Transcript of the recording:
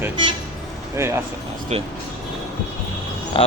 এই আস্তে আস্তে। আর।